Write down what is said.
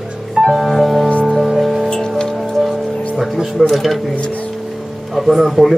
Θα κλείσουμε με κάτι από έναν πολύ